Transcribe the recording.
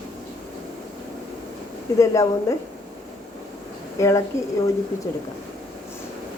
ഇതെല്ലാം ഒന്ന് ഇളക്കി യോജിപ്പിച്ചെടുക്കാം.